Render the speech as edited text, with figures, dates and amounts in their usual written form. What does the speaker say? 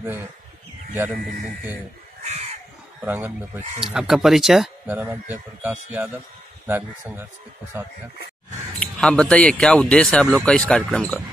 में DRM building के प्रांगण में बैठे हुए। आपका परिचय? मेरा नाम जयप्रकाश यादव, नागरिक संघर्ष के कोषाध्यक्ष। हाँ बताइए, क्या उद्देश्य है आप लोग का इस कार्यक्रम का?